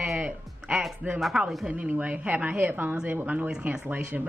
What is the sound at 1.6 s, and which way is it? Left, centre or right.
A woman's voice, right.